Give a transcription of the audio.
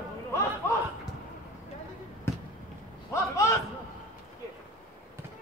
Bas bas. Bas bas.